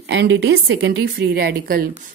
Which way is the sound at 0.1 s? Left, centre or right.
Right.